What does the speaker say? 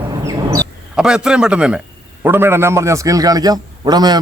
അപ്പോൾ എത്രയും പെട്ടെന്ന് തന്നെ ഉടമയുടെ നമ്പർ ഞാൻ സ്ക്രീനിൽ കാണിക്കാം. ഉടമയെ.